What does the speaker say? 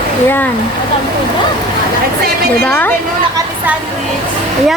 Ayan. Diba? Muna kami sandwich. Ayan.